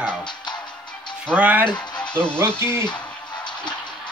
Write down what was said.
Fred, the rookie.